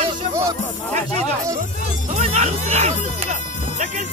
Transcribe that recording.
Давай, наркысыга.